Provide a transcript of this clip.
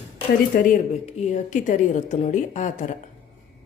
ತರಿ ತರಿ ಇರಬೇಕು. ಈ ಅಕ್ಕಿ ತರಿ ಇರುತ್ತೆ ನೋಡಿ, ಆ ಥರ.